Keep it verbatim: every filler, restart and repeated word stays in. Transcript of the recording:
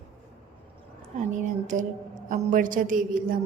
आणि नंतर अंबडच्या देवीला.